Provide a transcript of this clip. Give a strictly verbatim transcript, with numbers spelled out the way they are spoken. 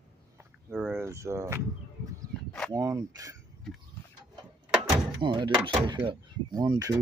There is uh, one, two, oh, that didn't say shut. One, two.